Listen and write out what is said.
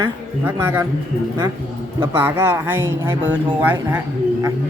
ทักมากันนะแล้วป๋าก็ให้เบอร์โทรไว้นะฮะอ่ะ